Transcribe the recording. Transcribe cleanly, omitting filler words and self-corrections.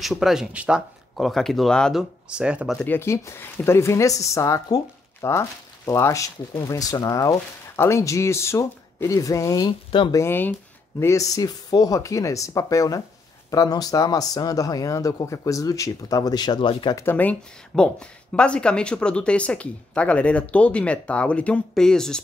Pra gente, tá? Vou colocar aqui do lado, certo? A bateria aqui. Então ele vem nesse saco, tá? Plástico convencional. Além disso, ele vem também nesse forro aqui, né? Esse papel, né? Para não estar amassando, arranhando ou qualquer coisa do tipo, tá? Vou deixar do lado de cá aqui também. Bom, basicamente o produto é esse aqui, tá, galera? Ele é todo em metal, ele tem um peso